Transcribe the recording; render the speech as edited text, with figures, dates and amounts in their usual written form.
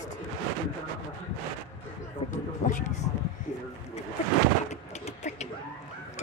Freaking plushies.